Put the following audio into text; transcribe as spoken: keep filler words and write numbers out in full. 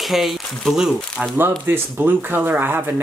K Blue. I love this blue color. I have a